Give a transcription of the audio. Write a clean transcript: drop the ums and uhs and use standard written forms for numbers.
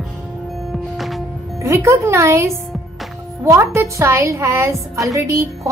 Recognize what the child has already